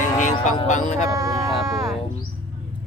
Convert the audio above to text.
เฮงๆปังๆนะครับ ขอบคุณครับผม